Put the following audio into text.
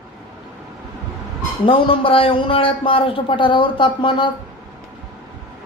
9 number आहे, उन्हाळ्यात महाराष्ट्र पठारावर तापमानात.